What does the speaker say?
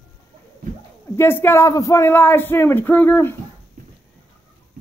Just got off a funny live stream with Kruger.